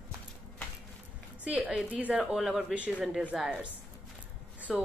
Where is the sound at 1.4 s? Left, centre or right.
Right.